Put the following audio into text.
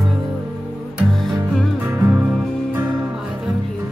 Why don't you?